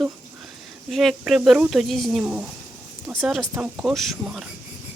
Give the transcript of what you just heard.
Вже як приберу, тоді зніму. А зараз там кошмар.